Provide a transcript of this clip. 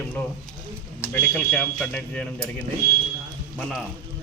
లో medical camp conduct చేయడం జరిగింది. మన.